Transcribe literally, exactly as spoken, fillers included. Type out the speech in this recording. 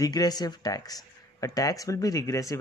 Regressive tax. A tax will be regressive.